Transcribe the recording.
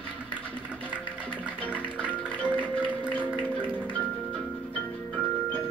(no speech)